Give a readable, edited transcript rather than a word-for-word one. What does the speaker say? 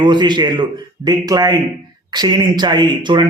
IOC షేర్లు decline క్షీణించాయి. చూడండి.